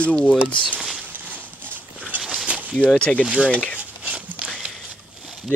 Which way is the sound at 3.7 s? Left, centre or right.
Right.